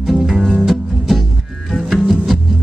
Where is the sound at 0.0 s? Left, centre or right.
Centre.